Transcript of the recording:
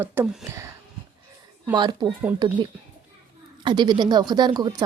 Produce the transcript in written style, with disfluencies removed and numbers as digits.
మొత్తం మార్పు ఉంటుంది. అదేవిధంగా ఒకదానికొకటి.